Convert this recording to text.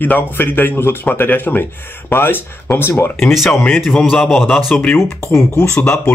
E dá uma conferida aí nos outros materiais também. Mas vamos embora. Inicialmente vamos abordar sobre o concurso da